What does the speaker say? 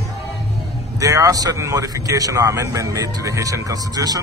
There are certain modification or amendment made to the Haitian Constitution.